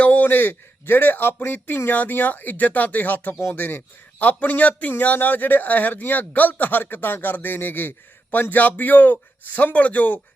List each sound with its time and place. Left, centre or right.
0.0 s a man's voice: left